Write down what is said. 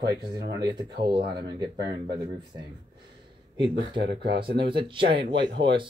Quite, because he didn't want to get the coal on him and get burned by the roof thing. He looked out across, and there was a giant white horse.